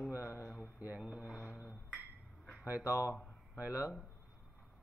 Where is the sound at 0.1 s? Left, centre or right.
Right.